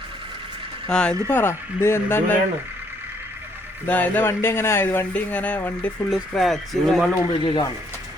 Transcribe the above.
ആ, ഇത് പറ, ഇത് എന്താ? ഇതാ വണ്ടി എങ്ങനെ ആയത്? വണ്ടി ഇങ്ങനെ, വണ്ടി ഫുള്ള് സ്ക്രാച്ച്. മുമ്പേക്കാണ്.